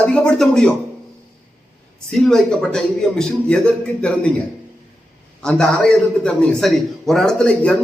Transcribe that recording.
அதிகப்படுத்த முடியும். சீல் வைக்கப்பட்ட இவிஎம் மிஷின் எதற்கு திறந்தீங்க? அந்த அறை எதற்கு திறந்தீங்க? சரி, ஒரு இடத்துல